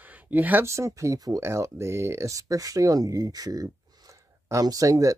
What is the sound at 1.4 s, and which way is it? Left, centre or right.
Speech, right.